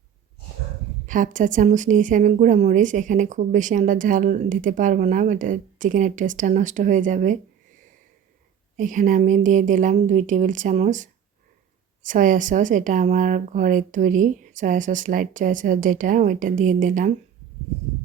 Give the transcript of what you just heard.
Half চা চামচ নিয়েছি আমি গুঁড়ামরিচ। এখানে খুব বেশি আমরা ঝাল দিতে পারবো না, এটা চিকেনের টেস্টটা নষ্ট হয়ে যাবে। এখানে আমি দিয়ে দিলাম 2 টেবিল চামচ সয়া সস। এটা আমার ঘরে তৈরি soya sauce, light soya sauce যেটা, ওইটা দিয়ে দিলাম।